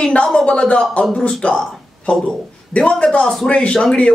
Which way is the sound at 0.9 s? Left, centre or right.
Left.